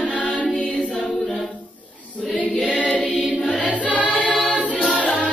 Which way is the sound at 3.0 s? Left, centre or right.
Centre.